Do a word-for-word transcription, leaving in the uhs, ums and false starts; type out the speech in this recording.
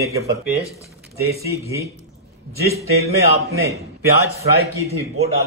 के पेस्ट, देसी घी, जिस तेल में आपने प्याज फ्राई की थी वो डाल।